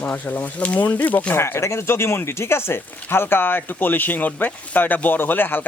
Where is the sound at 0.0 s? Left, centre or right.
Left.